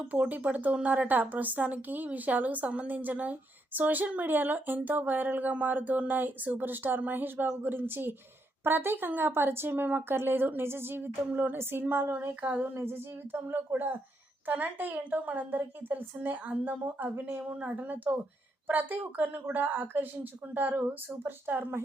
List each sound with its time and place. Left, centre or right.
0.0 s a woman's voice: right